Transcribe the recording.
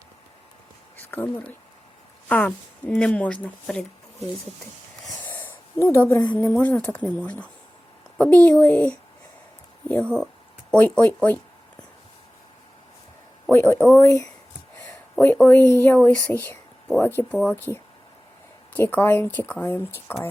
З камерою. А, не можна приблизити. Ну, добре, не можна, так не можна. Побігли. Його. Ой-ой-ой. Ой-ой-ой. Ой-ой, я лисий. Плаки, плаки. Тікаємо, тікаємо, тікаємо.